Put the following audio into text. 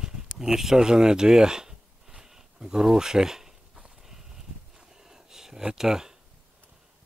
Уничтожены две груши. Это.